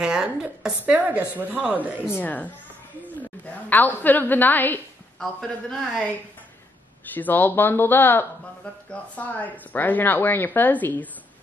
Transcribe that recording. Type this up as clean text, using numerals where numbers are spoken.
And asparagus with hollandaise. Yes. Outfit of the night. Outfit of the night. She's all bundled up. All bundled up to go outside. Surprised you're not wearing your fuzzies.